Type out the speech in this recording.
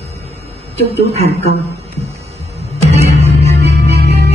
Chúc chú thành công.